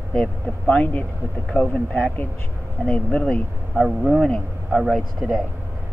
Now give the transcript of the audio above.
They have defined it with the Coven package, and they literally are ruining our rights today.